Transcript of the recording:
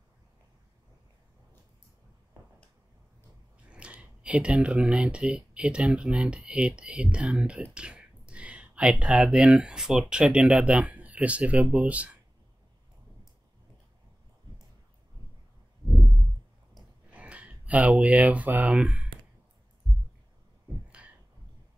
890, 898, 800. Right, then for trade and other receivables, we have